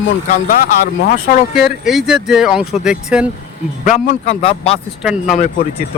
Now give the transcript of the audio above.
ব্রাহ্মণকান্দা আর মহাসড়কের এই যে অংশ দেখছেন ব্রাহ্মণকান্দা বাস স্ট্যান্ড নামে পরিচিত।